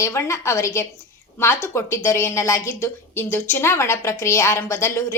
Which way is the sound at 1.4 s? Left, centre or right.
Left.